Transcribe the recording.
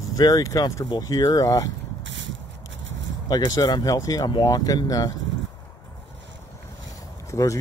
Very comfortable here. Like I said, I'm healthy. I'm walking. For those of